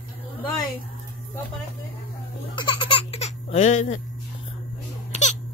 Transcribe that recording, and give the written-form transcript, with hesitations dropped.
Doy. Ay, ay, ay.